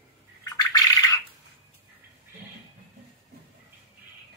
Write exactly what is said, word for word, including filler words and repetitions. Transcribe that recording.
(no speech)